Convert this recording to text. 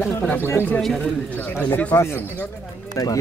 Para poder aprovechar el espacio.